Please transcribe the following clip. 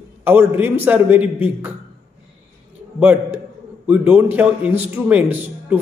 Our dreams are very big, but we don't have instruments to.